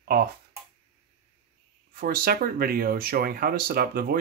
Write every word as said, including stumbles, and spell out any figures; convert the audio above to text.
Off. For a separate video showing how to set up the voice